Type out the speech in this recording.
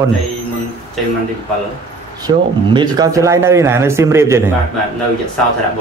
ជ័យមុនជ័យមិនទី7 ជុំមានសាកលវិទ្យាល័យនៅឯណានៅសៀមរាបទេ? បាទ នៅយសោធរ។